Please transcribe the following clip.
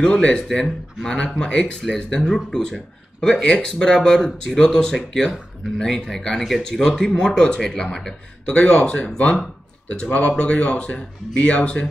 0 less than માનાંકમાં x less than √2 છે. હવે x બરાબર 0 તો શક્ય નહીં થાય, કારણ કે 0થી મોટો છે એટલા માટે. તો કયો આવશે? 1. તો જવાબ આપણો કયો આવશે? બી આવશે.